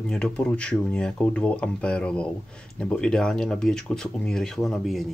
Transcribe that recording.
Doporučuju nějakou 2 ampérovou nebo ideálně nabíječku, co umí rychlo nabíjení.